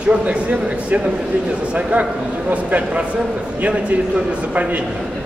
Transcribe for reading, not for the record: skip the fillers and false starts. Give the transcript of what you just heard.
В черных землях все наблюдения за сайгаком 95% не на территории заповедника.